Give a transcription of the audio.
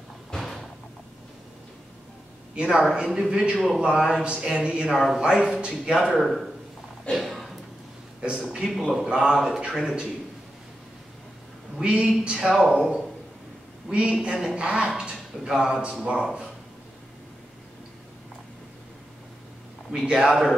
In our individual lives and in our life together as the people of God at Trinity, we enact God's love. We gather.